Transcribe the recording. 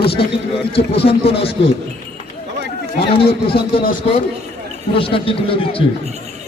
পুরস্কারটি তুলে দিচ্ছে প্রশান্ত নস্কর। মাননীয় প্রশান্ত নস্কর পুরস্কারটি তুলে দিচ্ছে।